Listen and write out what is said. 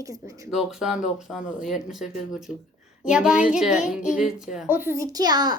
8,5. 90 90 78 buçuk. Yabancı İngilizce, dil İngilizce. 32.